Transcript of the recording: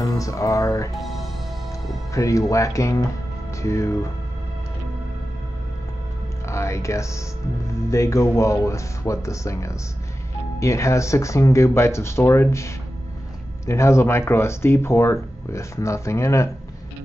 Are pretty lacking to, I guess they go well with what this thing is. It has 16 gigabytes of storage. It has a micro SD port with nothing in it.